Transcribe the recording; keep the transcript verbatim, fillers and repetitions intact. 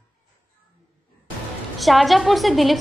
शाहजहांपुर से दिलीप।